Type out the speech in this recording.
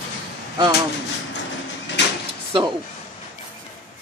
So.